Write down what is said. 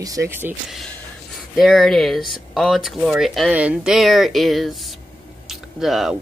360. There it is, all its glory, and there is the